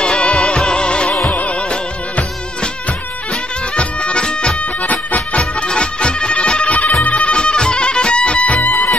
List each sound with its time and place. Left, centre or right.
0.0 s music: centre
3.7 s bagpipes: left
5.4 s music: centre; by 8.9 s left